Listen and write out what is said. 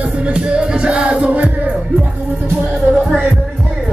Ass in the chair, get your eyes over here. You rockin' with the brand of the brand of the year.